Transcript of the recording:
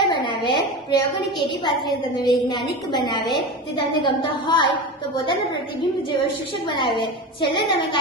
બનાવે. પ્રયોગોની કેડી પાથરીને તમને વૈજ્ઞાનિક બનાવે. તે તમને ગમતા હોય તો પોતાના પ્રતિબિંબ જેવો શિક્ષક બનાવે. છેલ્લે તમે.